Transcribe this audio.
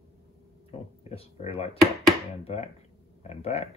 Oh, yes, very light tap, and back, and back.